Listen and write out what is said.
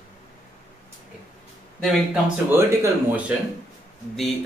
Okay. Then when it comes to vertical motion, the